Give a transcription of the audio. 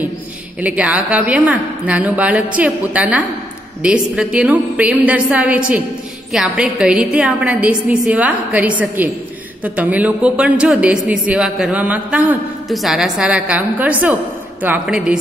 એટલે કે આ કાવ્યમાં નાનું બાળક છે પોતાના દેશ પ્રત્યેનો પ્રેમ દર્શાવે છે કે આપણે કઈ રીતે આપણા દેશની સેવા કરી શકીએ. તો તમે લોકો પણ જો દેશની સેવા કરવા માંગતા હોય તો સારા સારા કામ કરશો તો આપણે દેશ.